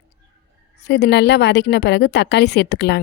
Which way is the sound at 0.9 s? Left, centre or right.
Left.